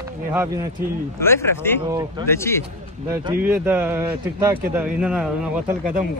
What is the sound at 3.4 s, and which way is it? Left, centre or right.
Speech, centre.